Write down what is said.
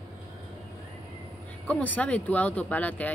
¿Cómo sabe tu auto para te?